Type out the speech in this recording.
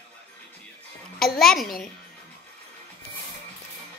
A lemon.